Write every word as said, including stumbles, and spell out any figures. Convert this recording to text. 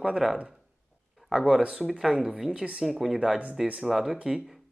quadrado. Agora, subtraindo vinte e cinco unidades desse lado aqui,